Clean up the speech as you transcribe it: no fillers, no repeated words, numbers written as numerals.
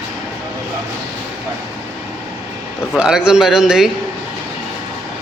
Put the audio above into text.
তারপর আরেকজন বাইরন দেখি।